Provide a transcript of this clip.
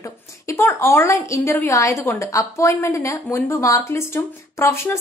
ഇപ്പോൾ online interview ആയതുകൊണ്ട് അപ്പോയിന്റ്മെന്റിന് മുൻപ് മാർക്ക് ലിസ്റ്റും പ്രൊഫഷണൽ.